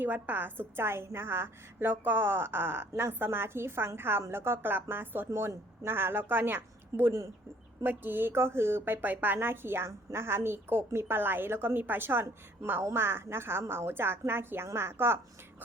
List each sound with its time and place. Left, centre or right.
0.0 s a woman's voice: right